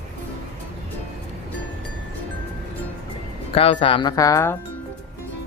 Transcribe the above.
93นะครับ